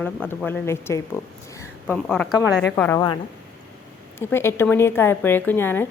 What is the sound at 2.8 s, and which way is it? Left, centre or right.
A woman's voice, centre.